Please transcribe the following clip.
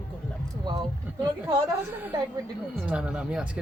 করলাম। ওয়াও, তোমার কি খাওয়া দাওয়া হচ্ছে না ডায়েট মেনটেন হচ্ছে? না না না, আমি আজকে।